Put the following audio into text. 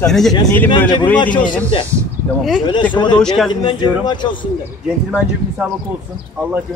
Dinleyelim böyle, burayı dinleyelim. Tamam. İki takıma da hoş geldiniz diyorum. Maç olsun de. Centilmence bir müsabaka olsun. Allah.